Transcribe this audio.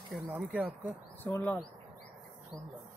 क्या नाम क्या आपका? सोनलाल। सोनलाल।